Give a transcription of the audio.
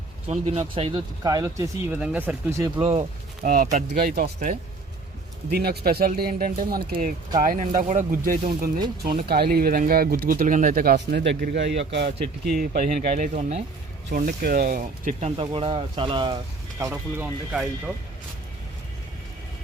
చూడండి, దీని యొక్క సైజు కాయలు వచ్చేసి ఈ విధంగా సర్కిల్ షేప్లో పెద్దగా అయితే వస్తాయి. దీని యొక్క స్పెషాలిటీ ఏంటంటే మనకి కాయ నిండా కూడా గుజ్జు అయితే ఉంటుంది. చూడండి, కాయలు ఈ విధంగా గుత్తు గుత్తుల కింద అయితే కాస్తుంది. దగ్గరగా ఈ యొక్క చెట్టుకి 15 కాయలు అయితే ఉన్నాయి. చూడండి, చెట్టు అంతా కూడా చాలా కలర్ఫుల్గా ఉంది కాయలతో.